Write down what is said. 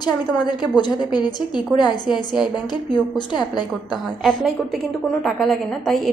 আমি তোমাদেরকে বোঝাতে পেরেছি কি করে আইসিআইসিআই ব্যাংকের পিও পোস্টে অ্যাপ্লাই করতে হয়। অ্যাপ্লাই করতে কিন্তু কোনো টাকা লাগে না, তাই।